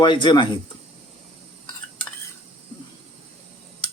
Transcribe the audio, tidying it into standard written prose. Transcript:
ठेवायचे नाहीत.